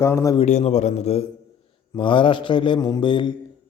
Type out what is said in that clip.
കാണുന്ന വീഡിയോ എന്ന് പറയുന്നത് മഹാരാഷ്ട്രയിലെ മുംബൈയിൽ.